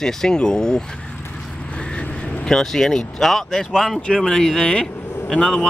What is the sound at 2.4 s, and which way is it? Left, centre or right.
Speech, centre.